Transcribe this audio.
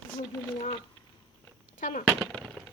Ya. Tamam.